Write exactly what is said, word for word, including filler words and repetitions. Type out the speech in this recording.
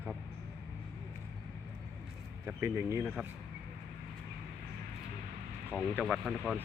ครับ จะเป็นอย่างนี้นะครับ ของจังหวัดพระนคร